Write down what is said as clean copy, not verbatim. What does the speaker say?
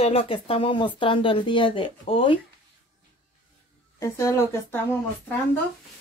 Es lo que estamos mostrando el día de hoy. Eso es lo que estamos mostrando.